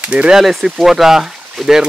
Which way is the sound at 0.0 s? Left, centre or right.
Right.